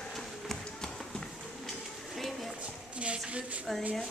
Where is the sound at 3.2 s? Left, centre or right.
Right.